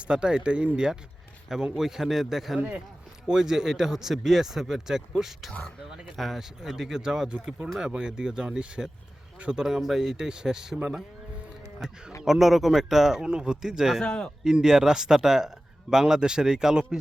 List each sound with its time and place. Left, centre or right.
0.0 s speech: right
1.7 s speech: centre
9.8 s speech: centre
10.2 s speech: centre
11.8 s speech: centre
14.0 s speech: left
14.4 s speech: centre